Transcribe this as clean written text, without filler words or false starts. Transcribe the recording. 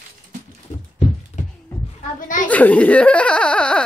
危ない。いや。